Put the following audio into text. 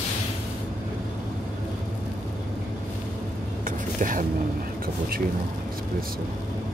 Coffee تاعهم كابوتشينو، اسبريسو.